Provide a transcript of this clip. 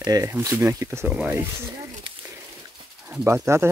É, vamos subindo aqui, pessoal, mas batata.